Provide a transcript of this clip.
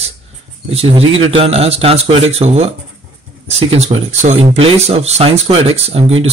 which is rewritten as tan squared x over secant squared x. So in place of sine squared x, I'm going to